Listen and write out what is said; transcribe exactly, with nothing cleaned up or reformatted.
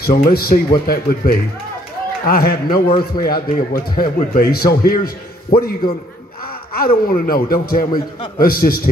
So let's see what that would be. I have no earthly idea what that would be. So here's, what are you gonna, I, I don't wanna know. Don't tell me. Let's just